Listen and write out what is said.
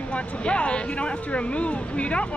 Want to go, you don't have to remove who you don't